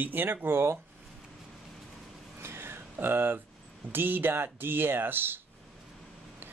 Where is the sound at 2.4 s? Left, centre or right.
Right.